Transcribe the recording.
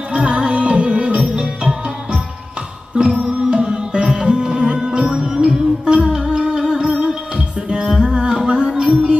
ไทย ตุ้มแต่ บุญตา สุดาวันเดี